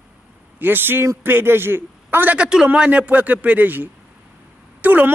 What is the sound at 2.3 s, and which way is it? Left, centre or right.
A man's voice, centre.